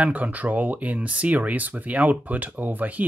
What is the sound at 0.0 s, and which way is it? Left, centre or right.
Speech, right.